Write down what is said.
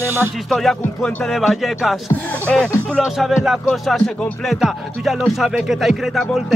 Más historia que un puente de Vallecas. Tú lo sabes, la cosa se completa. Tú ya lo sabes que Taicreta.